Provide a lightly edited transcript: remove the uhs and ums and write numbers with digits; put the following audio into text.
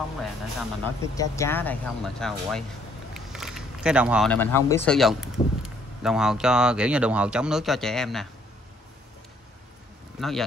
Bóng đèn tại sao mà nói cứ chá chá đây không mà sao quay. Cái đồng hồ này mình không biết sử dụng. Đồng hồ cho kiểu như đồng hồ chống nước cho trẻ em nè. Nó.